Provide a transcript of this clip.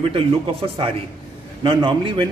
It a look of a sari. Now normally when